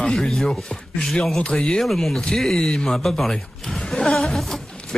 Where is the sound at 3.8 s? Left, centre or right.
Centre.